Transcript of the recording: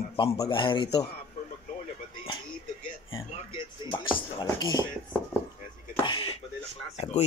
Pambagahe rito. Yan. Box na malaki. Agoy.